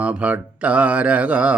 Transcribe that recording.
ഭട്ടാരക.